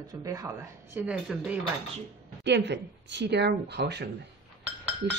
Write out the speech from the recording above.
准备好了，现在准备碗制。淀粉7.5毫升的，一。